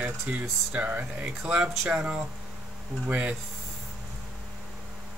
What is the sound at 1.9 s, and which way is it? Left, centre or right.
Music, centre.